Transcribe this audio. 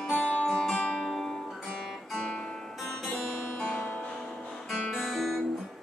(no speech)